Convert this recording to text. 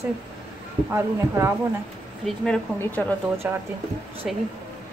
आलू ने ख़राब होना है, फ्रिज में रखूँगी, चलो 2-4 दिन सही।